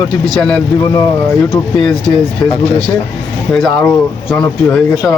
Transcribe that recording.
TV channel, বিভিন্ন YouTube page টেজ, Facebook এসে এই যে আরও জনপ্রিয় হয়ে গেছে।